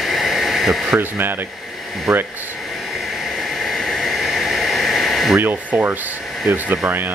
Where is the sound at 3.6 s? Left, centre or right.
Centre.